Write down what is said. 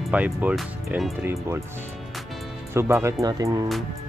5 volts and 3 volts. So bakit natin